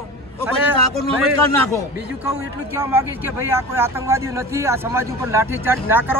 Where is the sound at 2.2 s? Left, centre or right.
Centre.